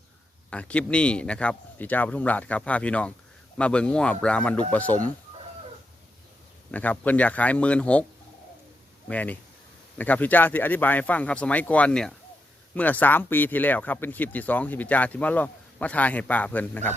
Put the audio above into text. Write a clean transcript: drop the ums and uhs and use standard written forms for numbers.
คลิปนี้นะครับพี่เจ้าปทุมราชครับพาพี่น้องมาเบิ่งงัวบรามันดุกผสม นะครับเพิ่นอยากขาย16,000แม่นี่ นะครับพี่จ้าที่อธิบายให้ฟังครับสมัยก่อนเนี่ย เมื่อ 3 ปีที่แล้วครับเป็นคลิปที่2ที่พี่จ้าที่มาล่อมาทายให้ป้าเพิ่นนะครับ